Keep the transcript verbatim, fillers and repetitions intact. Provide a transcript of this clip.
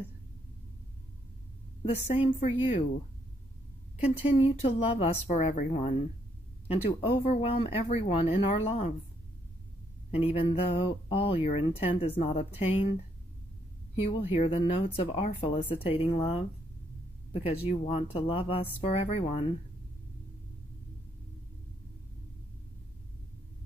The same for you. Continue to love us for everyone, and to overwhelm everyone in our love. And even though all your intent is not obtained, you will hear the notes of our felicitating love, because you want to love us for everyone.